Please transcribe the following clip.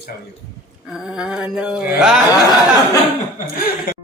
Tell you. Ah, no.